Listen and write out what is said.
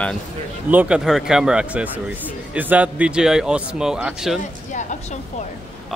Man, look at her camera accessories. Is that DJI Osmo Action? Yeah, Action 4.